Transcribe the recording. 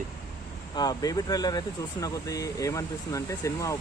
Baby trailer అయితే చూస్తున్న కొద్దీ ఏమనిపిస్తుంది అంటే సినిమా.